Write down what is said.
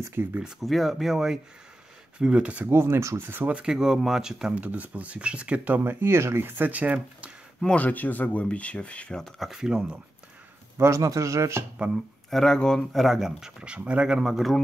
W Bielsku Białej, w Bibliotece Głównej przy ulicy Słowackiego. Macie tam do dyspozycji wszystkie tomy i jeżeli chcecie, możecie zagłębić się w świat Akwilonu. Ważna też rzecz, pan Eragan ma